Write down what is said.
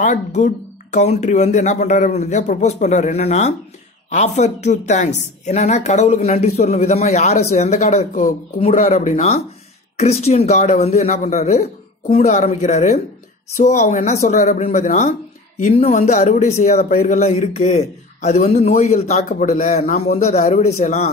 Good country வந்து என்ன பண்ணுறாரு அப்படின்னு பார்த்தீங்கன்னா ப்ரொப்போஸ் பண்ணுறாரு. என்னன்னா offer to thanks. என்னன்னா கடவுளுக்கு நன்றி சொல்லும் விதமாக யாரை எந்த காடை கும்பிடுறாரு அப்படின்னா கிறிஸ்டியன் காடை வந்து என்ன பண்ணுறாரு, கும்பிட ஆரம்பிக்கிறாரு. ஸோ அவங்க என்ன சொல்றாரு அப்படின்னு பார்த்தீங்கன்னா, இன்னும் வந்து அறுவடை செய்யாத பயிர்கள்லாம் இருக்கு, அது வந்து நோய்கள் தாக்கப்படலை, நாம் வந்து அதை அறுவடை செய்யலாம்.